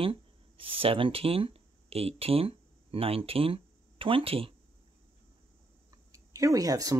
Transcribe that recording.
17, 18, 19, 20. Here we have some